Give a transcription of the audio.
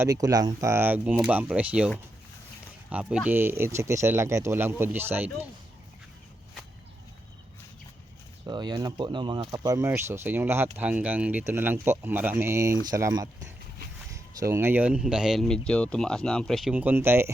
Sabi ko lang, pag bumaba ang presyo, pwede insecticide lang kahit walang fungicide. So yan lang po, no, mga ka-farmers. So sa inyong lahat, hanggang dito na lang po. Maraming salamat. So ngayon, dahil medyo tumaas na ang presyo ng konti.